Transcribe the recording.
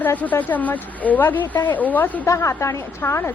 अर्धा छोटा चम्मच ओवा घेत आहे. ओवा सुद्धा हाताने छान.